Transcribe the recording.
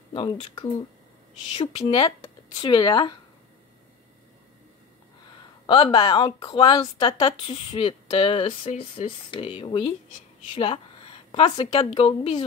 Donc, du coup, Choupinette, tu es là. Ah, ben, on croise Tata tout de suite. Oui, je suis là. Prends ce 4 gold, bisous.